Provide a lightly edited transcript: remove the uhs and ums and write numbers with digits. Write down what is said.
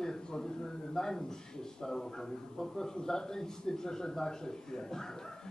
Powiedzmy, na nic się stało, powiedzmy, po prostu z ateisty przeszedł na chrześcijaństwo.